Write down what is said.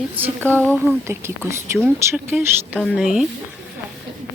Цікавого, такі костюмчики, штани.